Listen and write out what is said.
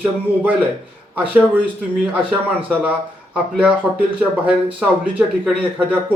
Mobile आहे, अशा वेळेस तुम्ही अशा माणसाला आपल्या हॉटेलच्या बाहेर सावलीच्या ठिकाणी एखाद्या.